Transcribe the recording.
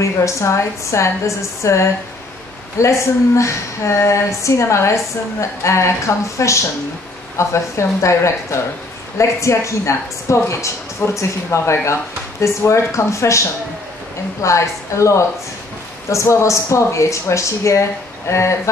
Riverside, and this is lesson, cinema lesson, a confession of a film director. Lekcja kina, spowiedź twórcy filmowego. This word confession implies a lot. To słowo spowiedź właściwie.